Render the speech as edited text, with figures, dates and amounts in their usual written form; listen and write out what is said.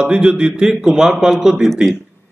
जो दी थी कुमारपाल को दी थी।